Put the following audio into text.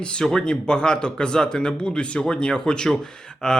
Сьогодні багато казати не буду. Сьогодні я хочу.